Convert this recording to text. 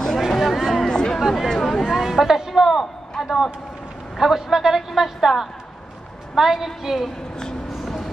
私も鹿児島から来ました。毎日。